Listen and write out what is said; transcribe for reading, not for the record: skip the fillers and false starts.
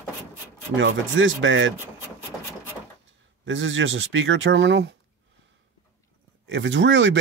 You know, if it's this bad, this is just a speaker terminal. If it's really bad,